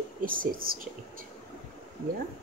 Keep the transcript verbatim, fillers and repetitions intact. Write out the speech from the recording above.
You sit straight. Yeah.